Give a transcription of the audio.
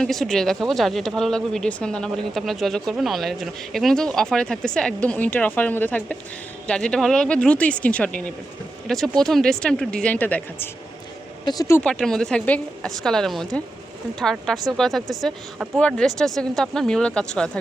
কিছু ড্রেস দেখাবো, যার যেটা ভালো লাগবে ভিডিও স্ক্রিন নাম্বারে কিন্তু আপনার যোগাযোগ করবেন অনলাইনের জন্য। এগুলো তো অফারে থাকতেছে, একদম উইন্টার অফারের মধ্যে থাকবে। যার যেটা ভালো লাগবে দ্রুত স্ক্রিনশট নিয়ে নেবেন। এটা হচ্ছে প্রথম ড্রেসটা, আমি একটু ডিজাইনটা দেখাচ্ছি। এটা হচ্ছে টু পার্টের মধ্যে থাকবে, অ্যাশ কালারের মধ্যে টার্সেল করা থাকতেছে। আর পুরো ড্রেসটা হচ্ছে কিন্তু আপনার মিররের কাজ করা থাকবে।